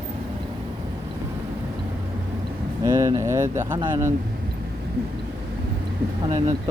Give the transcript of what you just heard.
하나는.